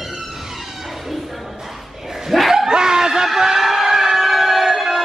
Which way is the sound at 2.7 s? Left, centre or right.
Right.